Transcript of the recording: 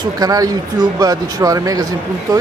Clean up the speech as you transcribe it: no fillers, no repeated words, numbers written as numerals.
Sul canale YouTube di cellularemagazine.it.